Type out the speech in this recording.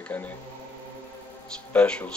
Any special.